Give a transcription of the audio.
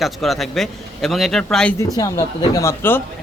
কাজ করা থাকবে এবং এটার প্রাইস দিচ্ছি আমরা আপনাদেরকে মাত্র।